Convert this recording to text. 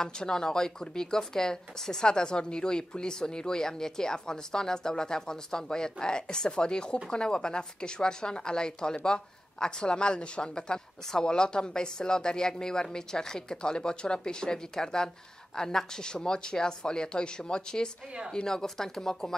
همچنان آقای کربی گفت که 300,000 نیروی پلیس و نیروی امنیتی افغانستان از دولت افغانستان باید استفاده خوب کنه و به نفع کشورشان علیه طالبا عکس العمل نشان بدن. سوالات هم به اصطلاح در یک محور می‌چرخید که طالبا چرا پیشروی کردن، نقش شما چی است، فعالیت های شما چیست. اینا گفتن که ما کمک.